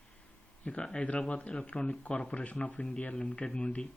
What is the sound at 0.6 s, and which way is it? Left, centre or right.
Speech, left.